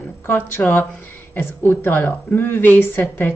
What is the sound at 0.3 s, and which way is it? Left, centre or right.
A woman's voice, left.